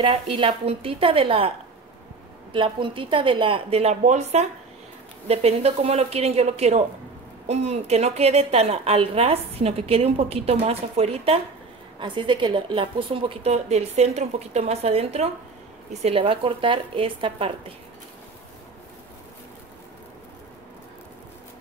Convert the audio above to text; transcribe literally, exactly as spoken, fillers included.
Y la puntita de la, la puntita de la, de la bolsa, dependiendo cómo lo quieren, yo lo quiero un, que no quede tan al ras, sino que quede un poquito más afuerita. Así es de que la, la puso un poquito del centro, un poquito más adentro, y se le va a cortar esta parte.